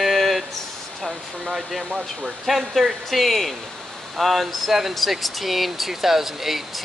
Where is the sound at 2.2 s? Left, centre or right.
Centre.